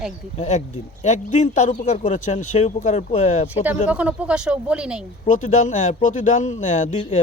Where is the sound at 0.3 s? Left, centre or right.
Left.